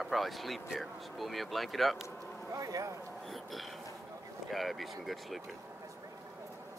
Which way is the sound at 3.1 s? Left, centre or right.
Centre.